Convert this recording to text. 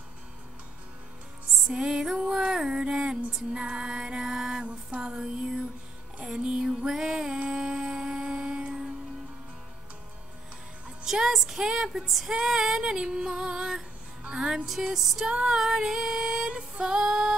Say the word and tonight I will follow you anywhere. I just can't pretend anymore. I'm too starting to fall.